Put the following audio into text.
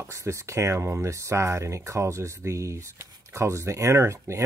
This cam on this side, and it causes the inner